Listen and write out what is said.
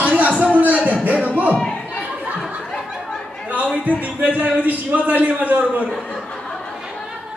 आणि असं म्हणाले त्या, हे नको. राव, इथे दिव्याच्या ऐवजी शिवा झाली माझ्याबरोबर.